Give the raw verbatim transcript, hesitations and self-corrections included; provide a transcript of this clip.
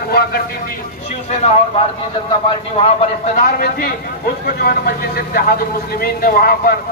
हुआ करती थी, शिवसेना और भारतीय जनता पार्टी वहां पर इख्तिदार में थी, उसको जो है मजलिस इत्तेहादुल मुस्लिमीन ने वहां पर।